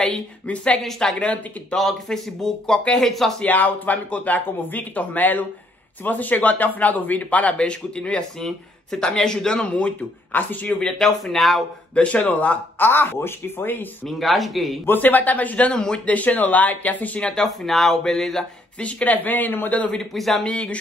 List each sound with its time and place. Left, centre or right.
0.8 s speech: centre
1.2 s a man's voice: centre
1.8 s speech: centre
3.4 s a man's voice: left
11.0 s speech: centre
11.9 s speech: centre
14.0 s speech: centre
14.9 s speech: left
17.3 s speech: centre
18.8 s speech: centre
19.9 s speech: centre
20.4 s a man's voice: centre